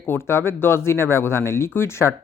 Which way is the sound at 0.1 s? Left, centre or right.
Left.